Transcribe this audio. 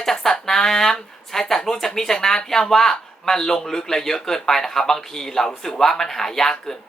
จากสัตว์น้ำใช้จากนู่นจากนี่จากนั่นพี่อ้ำว่ามันลงลึกและเยอะเกินไปนะครับบางทีเรารู้สึกว่ามันหายากเกิน